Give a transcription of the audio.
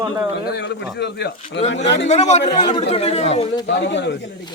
അങ്ങനെ ഞങ്ങള് പിടിച്ചു നിർത്തിയാ. എങ്ങനെ മാറ്റി പിടിച്ചോണ്ടിരിക്കുകയാണ്?